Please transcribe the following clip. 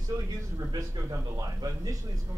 Still uses Rubisco down the line, but initially it's going.